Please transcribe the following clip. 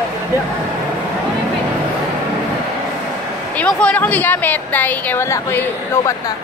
Imong phone akong gigamit dahil kay wala ko'y lobat na.